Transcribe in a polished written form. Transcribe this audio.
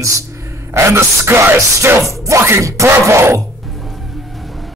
And the sky is still fucking purple!